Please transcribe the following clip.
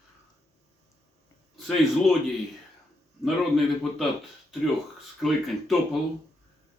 Цей злодій, народний депутат трьох скликань Топалов.